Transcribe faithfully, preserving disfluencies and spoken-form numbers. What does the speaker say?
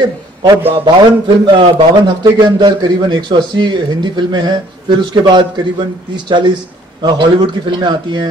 और बावन फिल्म बावन हफ्ते के अंदर करीबन एक सौ अस्सी हिंदी फिल्में हैं, फिर उसके बाद करीबन तीस चालीस हॉलीवुड की फिल्में आती हैं।